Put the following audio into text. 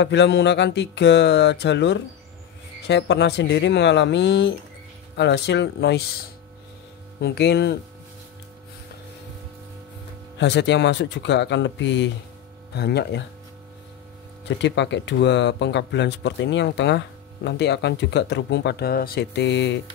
Apabila menggunakan 3 jalur, saya pernah sendiri mengalami alhasil noise. Mungkin hazard yang masuk juga akan lebih banyak ya. Jadi pakai dua pengkabelan seperti ini, yang tengah nanti akan juga terhubung pada CT.